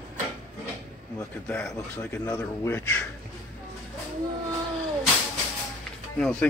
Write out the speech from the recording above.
Look at that. Looks like another witch. Whoa. You know,